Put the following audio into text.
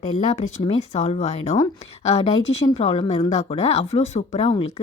எல்லா பிரச்சனையுமே சால்வ் ஆகிடும். டைஜஷன் ப்ராப்ளம் இருந்தால் கூட அவ்வளோ சூப்பராக உங்களுக்கு.